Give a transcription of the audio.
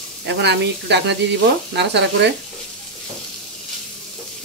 এখন আমি একটু ঢাকনা দিয়ে দিব নাড়াচাড়া করে।